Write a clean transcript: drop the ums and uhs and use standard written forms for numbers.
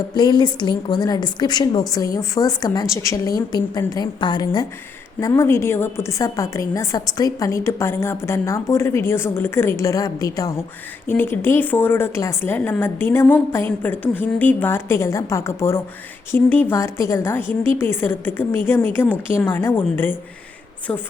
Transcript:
Playlist link வந்து நான் description பாக்ஸ்லையும் first comment செக்ஷன்லையும் பின் பண்ணுறேன், பாருங்கள். நம்ம வீடியோவை புதுசாக பார்க்குறீங்கன்னா சப்ஸ்கிரைப் பண்ணிவிட்டு பாருங்கள். அப்போ தான் நான் போடுற வீடியோஸ் உங்களுக்கு ரெகுலராக அப்டேட் ஆகும். இன்றைக்கி டே 4ஓட கிளாஸில் நம்ம தினமும் பயன்படுத்தும் ஹிந்தி வார்த்தைகள் தான் பார்க்க போகிறோம். ஹிந்தி வார்த்தைகள் தான் ஹிந்தி பேசுகிறதுக்கு மிக மிக முக்கியமான ஒன்று. ஸோ.